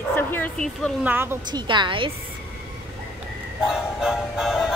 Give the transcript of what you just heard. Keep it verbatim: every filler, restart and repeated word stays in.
So here's these little novelty guys.